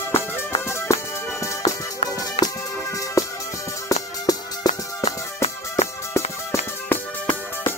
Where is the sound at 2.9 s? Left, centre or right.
Left.